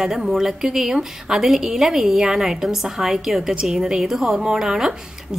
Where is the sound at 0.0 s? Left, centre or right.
Centre.